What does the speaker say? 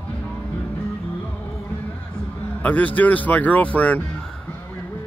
I'm just doing this for my girlfriend.